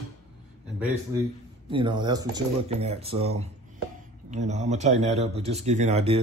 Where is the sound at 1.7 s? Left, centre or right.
Centre.